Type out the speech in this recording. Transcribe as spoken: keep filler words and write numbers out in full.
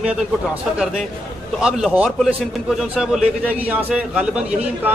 है तो इनको ट्रांसफ़र कर दें। तो अब लाहौर पुलिस इनको जो है वो लेके जाएगी यहाँ से। गालिबन यही इम्कान।